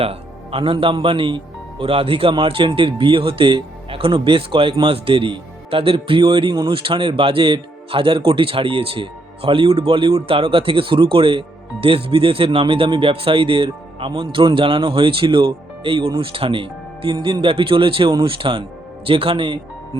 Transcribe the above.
অনন্ত আম্বানি ও রাধিকা মার্চেন্টের বিয়ে হতে এখনও বেশ কয়েক মাস দেরি। তাদের প্রি ওয়েডিং অনুষ্ঠানের বাজেট 1000 কোটি ছাড়িয়েছে। হলিউড, বলিউড তারকা থেকে শুরু করে দেশ বিদেশের নামিদামি ব্যবসায়ীদের আমন্ত্রণ জানানো হয়েছিল এই অনুষ্ঠানে। 3 দিন ব্যাপী চলেছে অনুষ্ঠান, যেখানে।